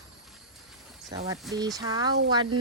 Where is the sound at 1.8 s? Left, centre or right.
Centre.